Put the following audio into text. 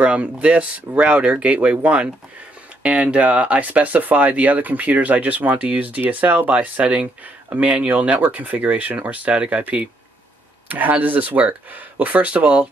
From this router, Gateway 1, and I specify the other computers I just want to use DSL by setting a manual network configuration or static IP. How does this work? Well, first of all,